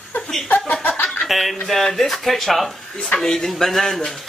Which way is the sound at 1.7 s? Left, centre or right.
Centre.